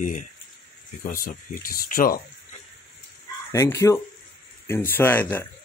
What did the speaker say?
Here because of heat stroke. Thank you. Enjoy the.